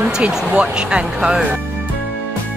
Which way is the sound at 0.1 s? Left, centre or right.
Centre.